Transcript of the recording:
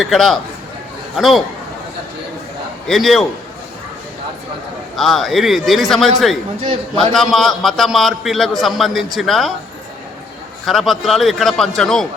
ఇక్కడ అను ఏం చేయవు? ఏది దేనికి సంబంధించినవి? మత మార్పిళ్లకు సంబంధించిన కరపత్రాలు ఎక్కడ పంచను?